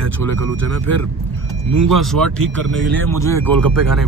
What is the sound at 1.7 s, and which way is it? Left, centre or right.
Speech, right.